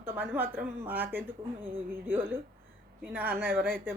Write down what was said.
కొంతమంది మాత్రం మాకెందుకు మీ వీడియోలు, మీ నాన్న ఎవరైతే.